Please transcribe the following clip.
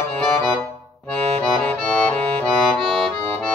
(no speech)